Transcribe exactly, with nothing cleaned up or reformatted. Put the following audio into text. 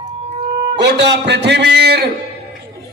গোটা পৃথিবীর।